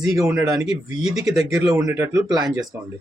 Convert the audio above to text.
ఈజీగా ఉండడానికి వీధికి దగ్గరలో ఉండేటట్లు ప్లాన్ చేసుకోండి.